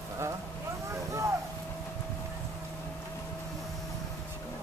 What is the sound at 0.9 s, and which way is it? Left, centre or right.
Vehicle, right.